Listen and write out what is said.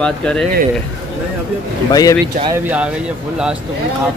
बात करें भाई, अभी चाय भी आ गई है फुल, आज तो फुल खा।